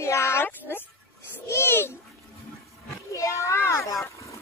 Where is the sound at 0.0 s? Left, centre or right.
Left.